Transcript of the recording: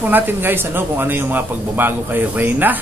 Po natin guys, ano, kung ano yung mga pagbabago kay Reyna.